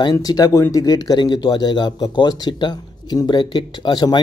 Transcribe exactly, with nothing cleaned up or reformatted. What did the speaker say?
Sine theta को integrate करेंगे तो आ जाएगा आपका cos theta in bracket, अच्छा माइनस।